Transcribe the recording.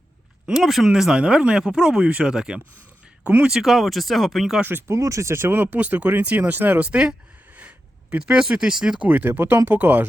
Ну, в общем, не знаю, наверно, я попробую все таке. Кому цікаво, чи з цього пенька щось вийде, чи воно пусте корінці і почне рости, підписуйтесь, слідкуйте, потім покажу.